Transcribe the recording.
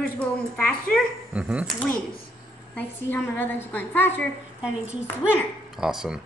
Who's going faster wins. Like, see how my brother's going faster, that means he's the winner. Awesome.